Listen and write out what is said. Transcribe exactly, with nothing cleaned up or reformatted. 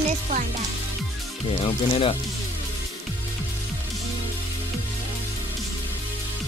This blind bag. Okay, open it up.